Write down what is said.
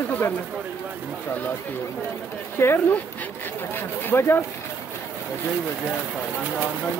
किसको करना? इंशाअल्लाह शेर। शेर नू? वजह? वजह ही वजह है सर, इमरान खान।